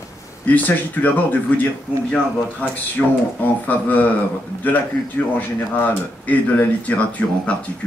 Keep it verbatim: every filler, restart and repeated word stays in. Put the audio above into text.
Il s'agit tout d'abord de vous dire combien votre action en faveur de la culture en général et de la littérature en particulier.